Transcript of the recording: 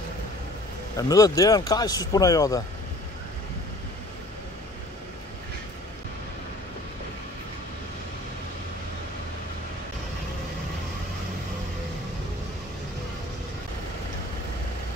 E mbyllet derën kaq është puna jote.